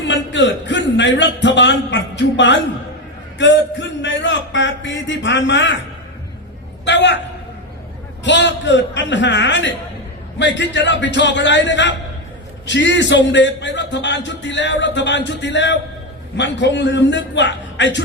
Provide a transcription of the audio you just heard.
มันเกิดขึ้นในรัฐบาลปัจจุบัน เกิดขึ้นในรอบ 8 ปีที่ผ่านมา แต่ว่า พอเกิดปัญหาเนี่ย ไม่คิดจะรับผิดชอบอะไรนะครับ ชี้ส่งเดชไปรัฐบาลชุดที่แล้ว รัฐบาลชุดที่แล้ว มันคงลืมนึกว่าไอ้ชุด